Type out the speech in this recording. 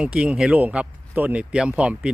กิ่งให้โล่งครับ ต้นนี่เตรียมพร้อมปี